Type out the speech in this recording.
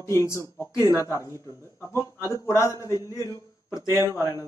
ടീംസും ഒക്കെ ഇതിനകത്ത് ഇറങ്ങിയിട്ടുണ്ട്. അപ്പം അത് കൂടാതെ തന്നെ വലിയൊരു പ്രത്യേകത എന്ന് പറയുന്നത്.